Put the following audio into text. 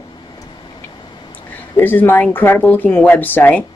This is my incredible looking website.